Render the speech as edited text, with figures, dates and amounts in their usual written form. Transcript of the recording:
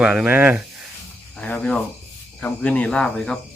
ว่าเลยนะ ไปครับพี่น้องค่ำคืนนี้ลาไปครับ